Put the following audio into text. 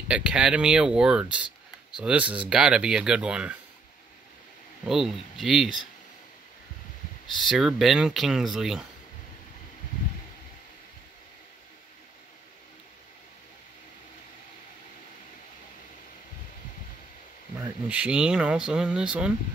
Academy Awards. So this has got to be a good one. Holy jeez. Sir Ben Kingsley. Martin Sheen also in this one.